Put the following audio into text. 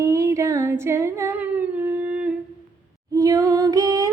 నీరాజనం. యోగి.